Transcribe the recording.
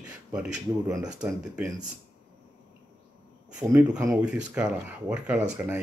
but you should be able to understand the paints. For me to come up with this color, what colors can I